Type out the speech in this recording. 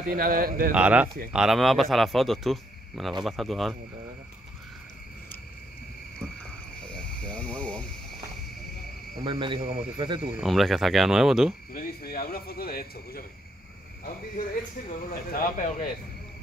Tina de Ahora me va a pasar las fotos tú. Me las va a pasar tú ahora. Queda nuevo, vamos. Hombre, me dijo como si fuese tuyo. Hombre, es que se ha quedado nuevo tú. Tú le dices, mira, una foto de esto, escúchame. Haz un vídeo de esto y luego lo Estaba peor que eso.